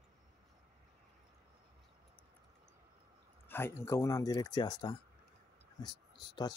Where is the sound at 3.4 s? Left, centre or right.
Centre.